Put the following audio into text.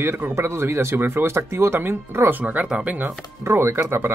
Líder recupera 2 de vida. Si Overflow está activo, también robas una carta. Venga, robo de carta para